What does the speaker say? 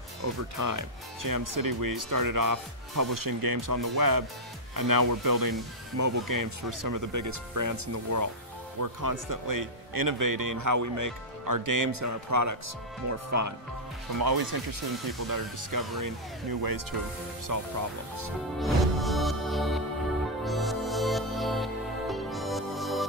Over time. Jam City, we started off publishing games on the web, and now we're building mobile games for some of the biggest brands in the world. We're constantly innovating how we make our games and our products more fun. I'm always interested in people that are discovering new ways to solve problems.